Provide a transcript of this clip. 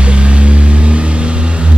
(no speech)